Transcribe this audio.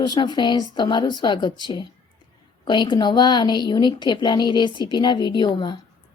Krishna friends, તમારું સ્વાગત છે કંઈક નવા અને યુનિક થેપલાની રેસીપીના વિડીયોમાં.